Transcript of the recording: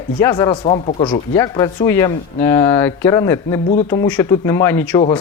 Я зараз вам покажу, як працює керанит. Не буду, тому що тут немає нічого.